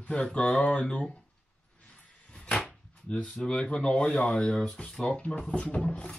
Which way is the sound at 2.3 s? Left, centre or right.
Centre.